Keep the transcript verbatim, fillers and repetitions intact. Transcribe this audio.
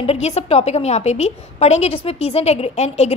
ये सब टॉपिक हम यहाँ पे भी पढ़ेंगे, जिसमें peasant and.